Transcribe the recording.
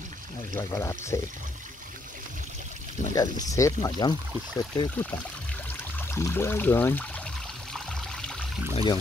Ez legalább szép. Meg ez is szép, nagyon kis sötét után. Bizony. Nagyon.